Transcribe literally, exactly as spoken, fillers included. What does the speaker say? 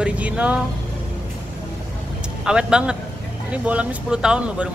Original, awet banget. Ini bolamnya sepuluh tahun loh baru.